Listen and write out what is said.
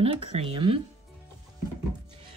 Cream.